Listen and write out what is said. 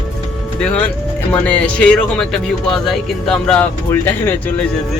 দেখুন মানে সেই রকম একটা ভিউ পাওয়া যায়, কিন্তু আমরা ভুল টাইমে চলে এসেছি।